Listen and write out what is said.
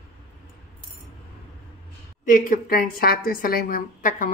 देखिए फ्रेंड्स, सातवीं सिलाई में तक हम।